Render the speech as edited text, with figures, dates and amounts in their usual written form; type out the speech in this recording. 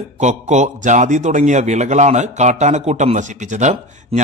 Cocoa, ജാതി തുടങ്ങിയ വിളകളാണ് കാട്ടാനക്കൂട്ടം നശിപ്പിച്ചത്.